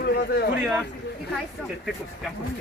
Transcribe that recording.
우리야. 다 있어. 데리고 있을게.